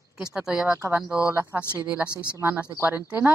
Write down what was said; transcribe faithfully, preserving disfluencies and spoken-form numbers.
Que está todavía acabando la fase de las seis semanas de cuarentena.